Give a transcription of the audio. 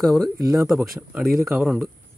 Cover ഇല്ലാത്ത പക്ഷം, അടിയിൽ കവറുണ്ട്.